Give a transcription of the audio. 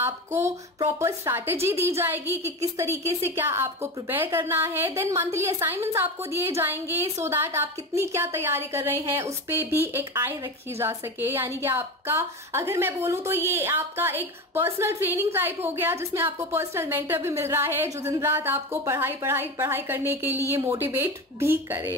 आपको proper strategy दी जाएगी कि किस तरीके से क्या आपको प्रिपेयर करना है। Then monthly assignments आपको दिए जाएंगे सो that आप कितनी क्या तैयारी कर रहे हैं उस पर भी एक आई रखी जा सके। यानी कि आपका, अगर मैं बोलूं तो ये आपका एक personal training type हो गया जिसमें आपको पर्सनल मेंटर भी मिल रहा है जो दिन रात आपको पढ़ाई पढ़ाई पढ़ाई करने के लिए मोटिवेट भी करे।